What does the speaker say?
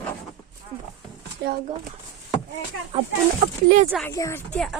जागा आपण आपल्या जागेवरती.